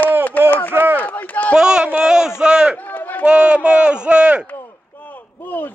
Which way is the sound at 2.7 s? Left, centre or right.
Left.